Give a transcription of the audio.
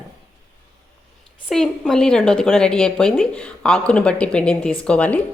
Same మళ్ళీ రెండోది కూడా రెడీ అయిపోయింది. ఆకును బట్టి పిండిని తీసుకోవాలి.